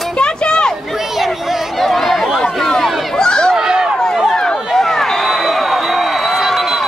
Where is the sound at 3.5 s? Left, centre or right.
Centre.